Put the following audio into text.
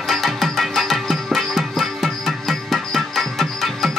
(no speech)